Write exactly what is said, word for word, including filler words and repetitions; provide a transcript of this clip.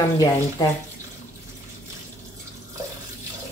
Ambiente.